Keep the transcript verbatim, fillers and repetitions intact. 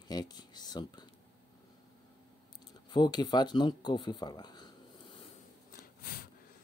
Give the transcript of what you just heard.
Rec, Sampa. Folk Fato nunca ouvi falar.